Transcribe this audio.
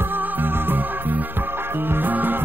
(no speech)